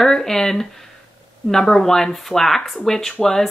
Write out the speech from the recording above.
In number 1 Flax, which was